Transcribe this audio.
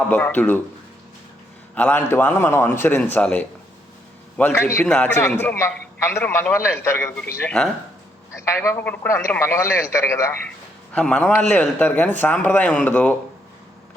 భక్తుడు. అలాంటి వాళ్ళని మనం అనుసరించాలి, వాళ్ళు చెప్పింది ఆచరించాలి. అందరూ మన వాళ్ళే వెళ్తారు కదా గురూజీ. సాయిబాబా గుడికి కూడా అందరూ మన వాళ్ళే వెళ్తారు కదా. మన వాళ్ళే వెళ్తారు కానీ సాంప్రదాయం ఉండదు.